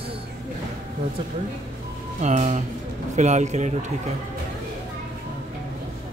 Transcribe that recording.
That's it, right? फ़िलहाल के लिए तो ठीक है।